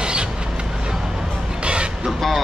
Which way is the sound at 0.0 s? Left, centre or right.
Right.